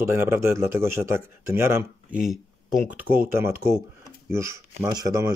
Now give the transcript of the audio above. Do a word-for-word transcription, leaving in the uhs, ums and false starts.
Tutaj naprawdę dlatego się tak tym jaram i punkt kół, temat kół, już mam świadomość,